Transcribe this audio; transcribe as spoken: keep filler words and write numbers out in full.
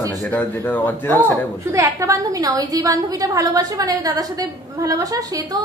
যেটা যেটা অরিজিনাল সেটাই বলছি। শুধু একটা বান্ধবী না, ওই যে বান্ধবীটা ভালোবাসে, মানে দাদার সাথে ভালোবাসা, সে তো।